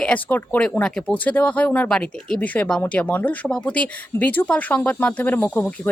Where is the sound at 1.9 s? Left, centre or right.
Centre.